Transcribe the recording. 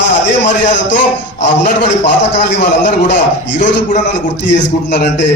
అదే మర్యాదతో ఆ ఉన్నటువంటి పాత కాలనీ వాళ్ళందరూ కూడా ఈ రోజు కూడా నన్ను గుర్తు చేసుకుంటున్నారంటే.